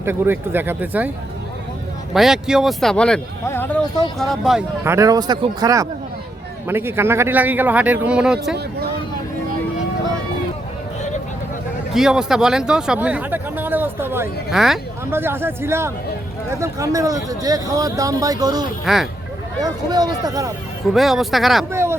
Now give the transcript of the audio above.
একটা গরু একটু দেখাতে চাই। ভাইয়া, কি অবস্থা বলেন? ভাই, হাটের অবস্থাও খারাপ ভাই। হাটের অবস্থা খুব খারাপ, মানে কি কান্নাকাটি লাগিয়ে গেল হাট এরকম মনে হচ্ছে? কি অবস্থা বলেন তো সব মিলিয়ে? হাটে কান্নাকাটি অবস্থা ভাই। হ্যাঁ, আমরা যে আশায় ছিলাম একদম কান্নাই হচ্ছে, যে খাওয়ার দাম ভাই গরুর, হ্যাঁ, এখন খুবই অবস্থা খারাপ। খুবই অবস্থা খারাপ। খুবই অবস্থা।